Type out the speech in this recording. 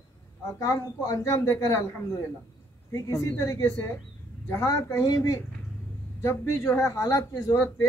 काम को अंजाम देकर है अल्हम्दुलिल्लाह। ठीक इसी तरीके से जहाँ कहीं भी जब भी जो है हालात की ज़रूरत।